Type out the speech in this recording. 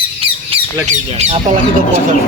લખી જાય. આપણે લખી દો 5.